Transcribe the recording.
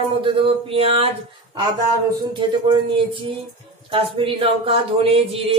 মধ্যে দেবো পেঁয়াজ, আদা, রসুন থেতো করে নিয়েছি, কাশ্মীরি লঙ্কা, ধনে জিরে।